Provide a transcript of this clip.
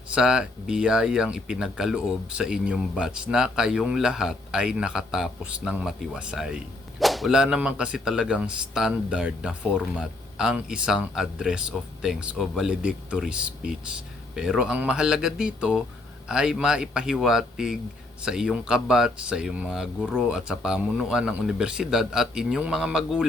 Sa biyayang ipinagkaloob sa inyong batch na kayong lahat ay nakatapos ng matiwasay. Wala naman kasi talagang standard na format ang isang address of thanks o valedictory speech. Pero ang mahalaga dito ay maipahiwatig sa iyong kabatch, sa iyong mga guro at sa pamunuan ng unibersidad at inyong mga magulang.